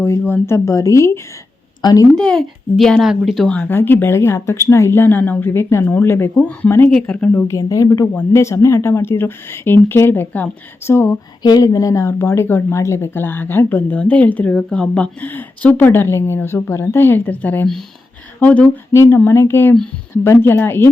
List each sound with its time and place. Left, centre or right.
0.0 s speech: left
1.8 s a woman's voice: left
2.1 s speech: centre
3.0 s speech: centre
3.7 s speech: left
5.5 s speech: left
6.9 s speech: centre
7.4 s speech: left
10.8 s speech: left
11.4 s speech: left
12.2 s speech: left
13.9 s speech: centre
18.9 s speech: left